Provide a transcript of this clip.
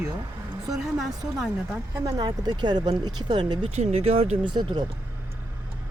Sonra hemen sol aynadan hemen arkadaki arabanın iki farını bütününü gördüğümüzde duralım.